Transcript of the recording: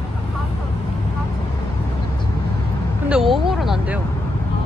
근데 워홀은 안 돼요.